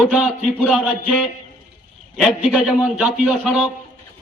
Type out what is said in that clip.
গোটা ত্রিপুরা রাজ্যে একদিকে যেমন জাতীয় সড়ক,